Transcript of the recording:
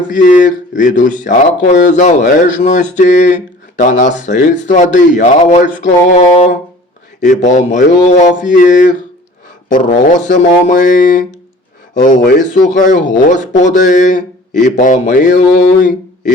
Їх від усякої залежності та насильства диявольського і помилував їх. Просимо ми, вислухай, Господи, і помилуй.